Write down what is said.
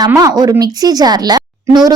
ஒரு மிக்சி ஜார்ல 100